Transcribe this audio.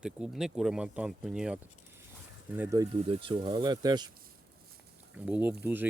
Клубнику ремонтантну ніяк не дойду до цього, але теж було б дуже.